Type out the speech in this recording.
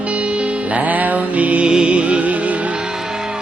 แล้วนี้